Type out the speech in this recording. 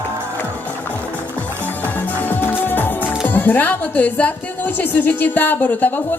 Грамотою за активну участь у житті табору та вагомі